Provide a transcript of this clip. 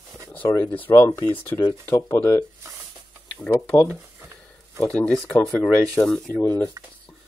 Sorry, this round piece to the top of the drop pod. But in this configuration you will